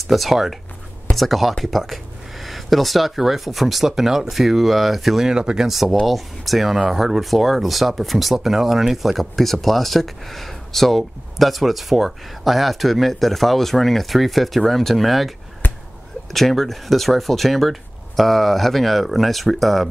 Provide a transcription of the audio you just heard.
That's hard. It's like a hockey puck. It'll stop your rifle from slipping out if you lean it up against the wall, say on a hardwood floor. It'll stop it from slipping out underneath like a piece of plastic. So that's what it's for. I have to admit that if I was running a 350 Remington mag, chambered, this rifle chambered, having a nice